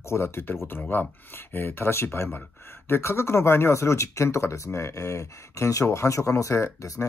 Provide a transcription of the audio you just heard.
こうだって言ってることの方が、正しい場合もある。で、科学の場合にはそれを実験とかですね、検証、反証可能性ですね。